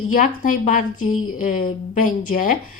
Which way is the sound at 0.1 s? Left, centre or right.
Left.